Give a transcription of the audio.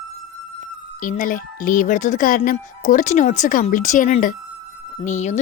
ഇന്നലെ ലീവ് എടുത്തത് കാരണം കുറച്ച് നോട്ട്സ് കംപ്ലീറ്റ് ചെയ്യാനുണ്ട്. നീയൊന്ന്.